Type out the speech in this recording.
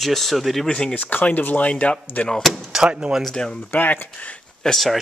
Just so that everything is kind of lined up. Then I'll tighten the ones down on the back. Sorry,